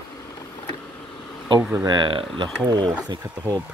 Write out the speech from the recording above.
Over the hole, they cut the hole.